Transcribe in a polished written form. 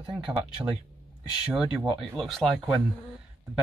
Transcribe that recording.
I think I've actually showed you what it looks like when the